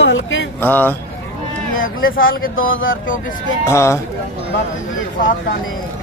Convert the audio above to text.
हल्के। हाँ। ये अगले साल के 2024 के। हाँ। बाकी ये 7 दाने।